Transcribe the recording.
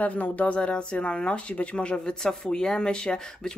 Pewną dozę racjonalności, być może wycofujemy się, być